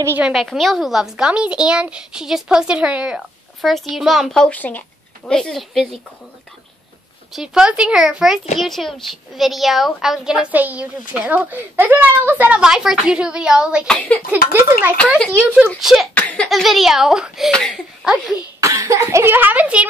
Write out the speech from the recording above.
To be joined by Camille, who loves gummies, and she just posted her first YouTube. Mom, posting it. This is a physical gummy. She's posting her first YouTube video. I was gonna say YouTube channel. That's what I almost said on my first YouTube video. I was like, this is my first YouTube video. Okay. If you haven't seen